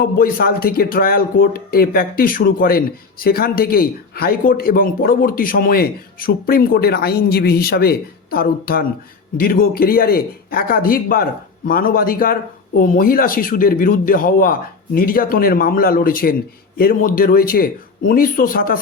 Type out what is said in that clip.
90 সাল থেকে trial court এ practice শুরু করেন। সেখান থেকেই হাইকোর্ট এবং পরবর্তী সময়ে সুপ্রিম কোর্টের আইনজীবী হিসাবে তার উত্থান। দীর্ঘ কেরিয়ারে একাধিকবার মানবাধিকার ও মহিলা শিশুদের বিরুদ্ধে হওয়া নির্যাতনের মামলা লড়েছেন। এর মধ্যে রয়েছে 1987।